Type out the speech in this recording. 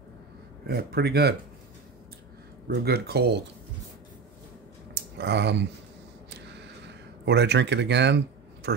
Yeah, pretty good. Real good cold. Would I drink it again? For